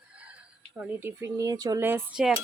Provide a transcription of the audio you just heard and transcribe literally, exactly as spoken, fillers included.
Roni tiffin নিয়ে চলে এসছে।